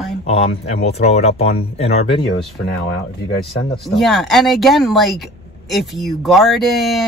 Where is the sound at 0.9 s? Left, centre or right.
Left.